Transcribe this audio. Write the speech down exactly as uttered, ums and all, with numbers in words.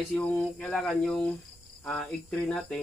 Yung kailangan yung uh, egg tray natin.